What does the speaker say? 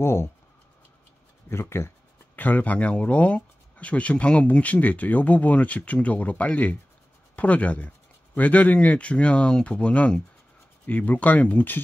이렇게 결 방향으로 하시고, 지금 방금 뭉친 데 있죠. 이 부분을 집중적으로 빨리 풀어줘야 돼요. 웨더링의 중요한 부분은 이 물감이 뭉치지.